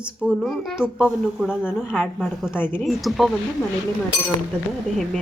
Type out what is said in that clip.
Spoon ತುಪ್ಪವನ್ನು ಕೂಡ ನಾನು ಆ್ಯಡ್ ಮಾಡ್ಕೋತಾ ಇದ್ದೀನಿ. ಈ ತುಪ್ಪ ಬಂದು ಮನೆಯಲ್ಲೇ ಮಾಡಿರುವಂಥದ್ದು, ಅದೇ ಹೆಮ್ಮೆ.